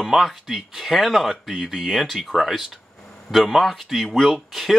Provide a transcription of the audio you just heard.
The Mahdi cannot be the Antichrist. The Mahdi will kill.